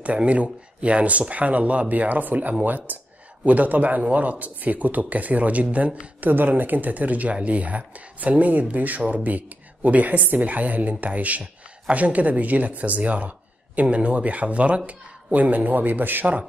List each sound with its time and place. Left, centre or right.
0.0 s a man's voice: right
6.3 s a man's voice: right